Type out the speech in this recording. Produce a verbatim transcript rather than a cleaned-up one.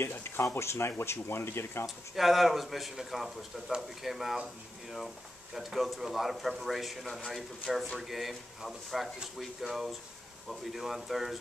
Get accomplished tonight what you wanted to get accomplished? Yeah, I thought it was mission accomplished. I thought we came out and, you know, got to go through a lot of preparation on how you prepare for a game, how the practice week goes, what we do on Thursday.